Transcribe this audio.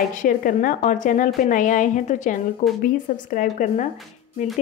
Like share करना और channel पे नए आए हैं तो चैनल को भी सब्सक्राइब करना। मिलते।